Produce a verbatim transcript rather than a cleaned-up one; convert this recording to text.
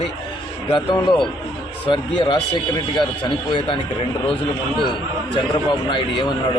గతంలో స్వర్గీయ రాజశేఖర రెడ్డి గారు చనిపోయేదానికి రెండు రోజుల ముందు చంద్రబాబు నాయుడు ఏమన్నాడో.